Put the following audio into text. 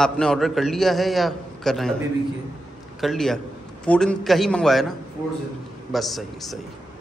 आपने ऑर्डर कर लिया है या कर रहे हैं? अभी भी किया। कर लिया। फूड इन का ही मंगवाया ना? फूड। बस सही सही।